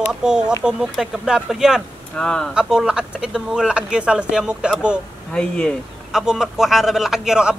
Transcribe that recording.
Abo, moogtahay gabdhaha baryaan. Abo, lacagta cidda mooga lacag geesaa la siiyaa, moogtahay, abo. Haye. Abo, marka waxaan rabay lacag yaroo.